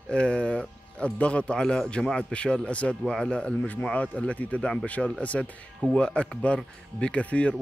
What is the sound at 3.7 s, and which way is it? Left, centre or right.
Speech, left.